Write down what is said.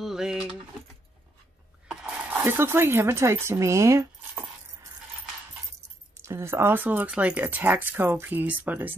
This looks like hematite to me. And this also looks like a Taxco piece, but it's